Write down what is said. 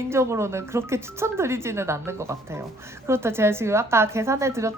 개인적으로는 그렇게 추천드리지는 않는 것 같아요. 그렇다 제가 지금 아까 계산해 드렸.